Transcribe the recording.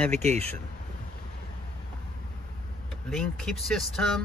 Navigation, lane keep system.